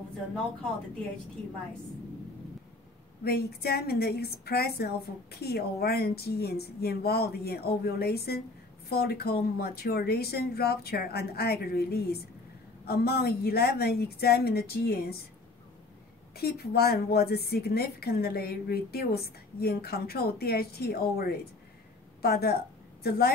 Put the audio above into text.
The knockout DHT mice. We examined the expression of key ovarian genes involved in ovulation, follicle maturation, rupture, and egg release. Among 11 examined genes, TIP1 was significantly reduced in control DHT ovaries, but the